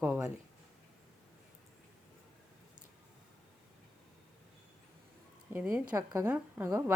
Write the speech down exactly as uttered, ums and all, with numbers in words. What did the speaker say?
కోవాలి. ఇది చక్కగా అగో.